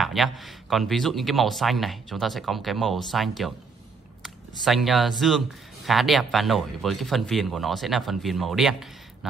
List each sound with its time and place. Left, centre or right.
0.0 s speech: centre